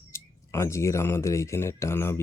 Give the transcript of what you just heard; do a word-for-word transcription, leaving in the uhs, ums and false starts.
আজকের আমাদের এইখানে টানা।